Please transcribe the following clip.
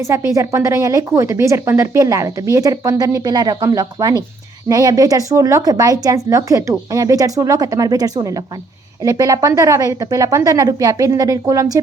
2015 અહીંયા લખ્યું હોય તો 2015 પહેલાં આવે, તો 2015ની પહેલાં રકમ લખવાની. ને અહીંયા 2016 લખે, બાય ચાન્સ લખે તો અહીંયા 2016 લખે, તમારે 2016 લખવાની. એટલે પહેલાં 15 આવે તો પહેલાં 15ના રૂપિયા, 15ની કોલમ છે.